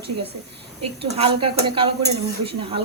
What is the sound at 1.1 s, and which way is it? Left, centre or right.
A woman's voice, right.